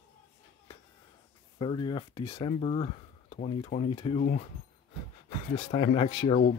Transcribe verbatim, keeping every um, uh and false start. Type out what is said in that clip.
thirtieth December twenty twenty-two. This time next year we'll